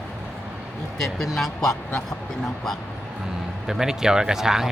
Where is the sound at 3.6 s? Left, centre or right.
Centre.